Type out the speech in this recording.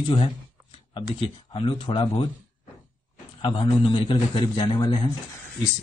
जो है, अब देखिए हम लोग थोड़ा बहुत, अब हम लोग न्यूमेरिकल के करीब जाने वाले हैं। इस।